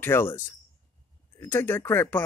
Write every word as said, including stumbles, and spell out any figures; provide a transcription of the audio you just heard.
Tell us. Take that crack pipe.